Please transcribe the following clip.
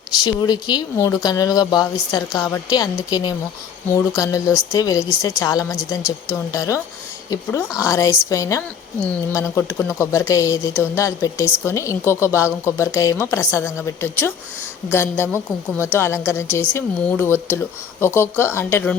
శివుడికి మూడు కన్నులుగా భావిస్తారు కాబట్టి అందుకేనేమో మూడు కన్నులు వస్తే వెలిగిస్తే చాలా మంచిదని చెప్తూ ఉంటారు. ఇప్పుడు ఆ రైస్ పైన మనం కొట్టుకున్న కొబ్బరికాయ ఏదైతే ఉందో అది పెట్టేసుకొని ఇంకొక భాగం కొబ్బరికాయ ఏమో ప్రసాదంగా పెట్టొచ్చు. గంధము కుంకుమతో అలంకరణ చేసి మూడు ఒత్తులు ఒక్కొక్క అంటే రెండు.